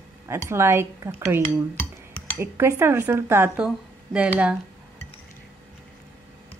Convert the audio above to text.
It's like a cream. E questo è il risultato della.